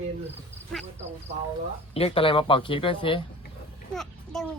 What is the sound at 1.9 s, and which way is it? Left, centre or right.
Speech, centre.